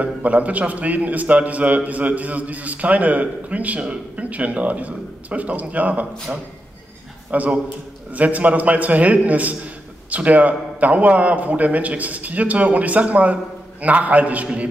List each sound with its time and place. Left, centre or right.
0.0 s a man's voice: right